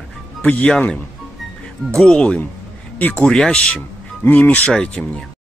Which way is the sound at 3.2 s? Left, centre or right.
Centre.